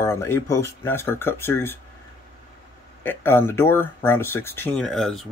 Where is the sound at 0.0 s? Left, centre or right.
Centre.